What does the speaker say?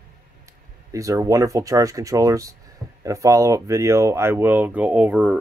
These are wonderful charge controllers. In a follow-up video, I will go over